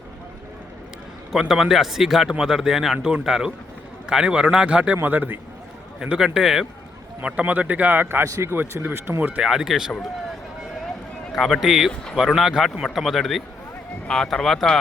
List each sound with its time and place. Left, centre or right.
1.3 s a man's voice: centre
5.0 s speech: right
6.0 s a man's voice: centre
7.2 s speech: right
8.2 s speech: right
8.4 s speech: right
9.4 s a man's voice: centre
11.3 s speech: centre
11.6 s a man's voice: centre